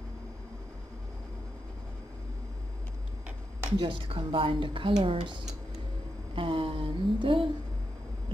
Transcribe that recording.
Just combine the colors and